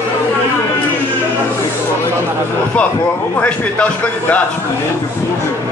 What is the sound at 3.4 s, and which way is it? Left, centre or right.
A man's voice, centre.